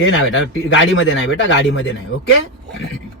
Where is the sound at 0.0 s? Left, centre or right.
Left.